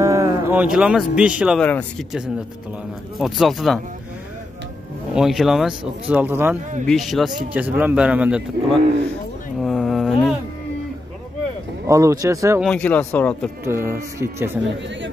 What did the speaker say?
10 kilo emas, 5 kilo beramiz скидка sini deb turibdilar. 36dan. 10 kilo emas, 36dan 5 kilo скидка si bilan beraman deb turibdilar. Oluvchi esa 10 kilo so'rab turibdi скидка sini.